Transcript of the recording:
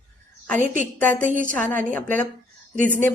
आणि टिकतातही छान आणि आपल्याला रिझनेबल.